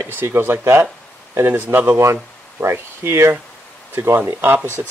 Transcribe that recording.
You see it goes like that. And then there's another one right here to go on the opposite